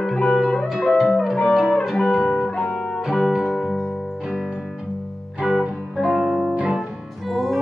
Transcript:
(no speech)